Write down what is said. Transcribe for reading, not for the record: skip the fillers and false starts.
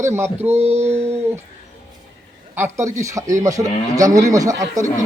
মাত্র 8 তারিখে, এই মাসের জানুয়ারি মাসের 8 তারিখ।